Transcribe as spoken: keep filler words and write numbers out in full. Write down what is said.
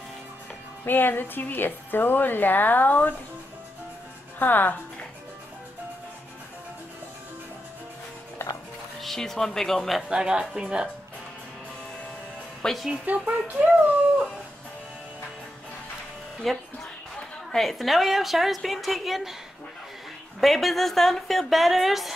Man, the T V is so loud. Huh. Oh, she's one big old mess I gotta clean up. But she's super cute. Yep. Alright, so now we have showers being taken. Babies are starting to feel better.